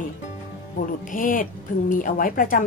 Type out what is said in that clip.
บุรุษเพศพึงมีเอาไว้ประจำ